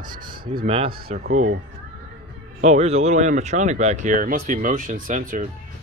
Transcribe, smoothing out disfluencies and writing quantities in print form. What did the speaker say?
These masks are cool. Oh, here's a little animatronic back here. It must be motion censored.